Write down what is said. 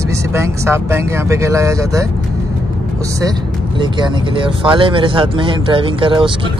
HSBC bank, साफ bank यहाँ पे कहलाया जाता है, उससे लेके आने के लिए। और फाले मेरे साथ में है, ड्राइविंग कर रहा है, उसकी।